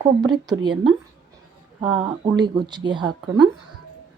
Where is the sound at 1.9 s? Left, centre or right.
Centre.